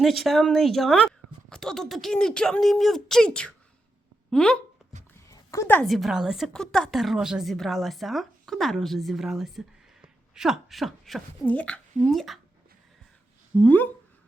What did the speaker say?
Нечемний я? Хто тут такий нечемний м'явчить? М? Куда зібралася? Куда та рожа зібралася, а? Куда рожа зібралася? Що, що, що? Ні, ні. М?